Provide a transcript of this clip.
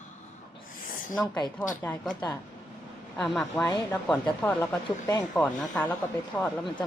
น่องไก่ทอดยายก็จะ หมักไว้แล้วก่อนจะทอดเราก็ชุบแป้งก่อนนะคะ แล้วก็ไปทอดแล้วมันจะ